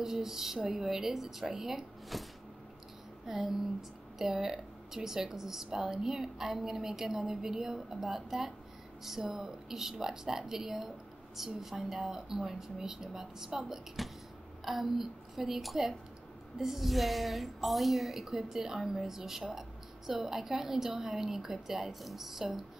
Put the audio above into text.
I'll just show you where it is. It's right here. And there are 3 circles of spell in here. I'm going to make another video about that, so you should watch that video to find out more information about the spellbook. For the equip, this is where all your equipped armors will show up. So I currently don't have any equipped items, so